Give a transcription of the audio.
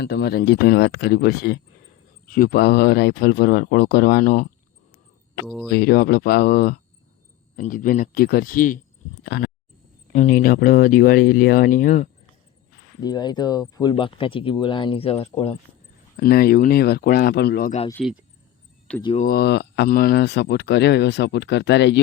તમારે રંજીતભાઈને વાત કરવી પડશે, શું પાવ રાઇફલ પર વરકોડો કરવાનો. તો એ રહ્યો આપણો પાવ, રંજીતભાઈ નક્કી કરશી. અને એને આપણે દિવાળી લેવાની હ. દિવાળી તો ફૂલ બાક્કા ચીકી બોલાવાની છે વરકોડા. અને એવું નહીં, વરકોડાના પણ બ્લોગ આવશે જ. તો જો અમને સપોર્ટ કર્યો એવો સપોર્ટ કરતા રહેજો.